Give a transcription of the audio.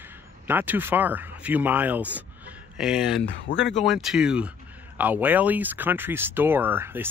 Not too far, a few miles. And we're gonna go into Whaley's Country Store. They